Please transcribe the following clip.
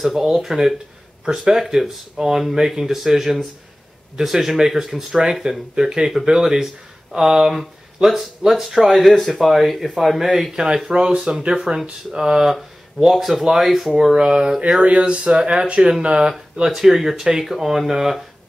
Of alternate perspectives on making decisions, decision makers can strengthen their capabilities. Let's try this, if I may. Can I throw some different walks of life or areas at you, and let's hear your take on